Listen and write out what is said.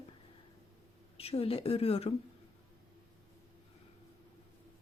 Şöyle örüyorum.